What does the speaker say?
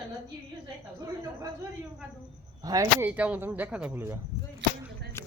હા, એ તો હું તમને દેખાતા ભૂલી જાઉં.